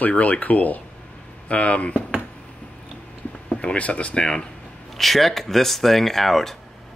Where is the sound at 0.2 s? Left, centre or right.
Left.